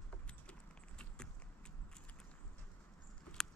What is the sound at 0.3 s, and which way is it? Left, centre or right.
Clip-clop, centre.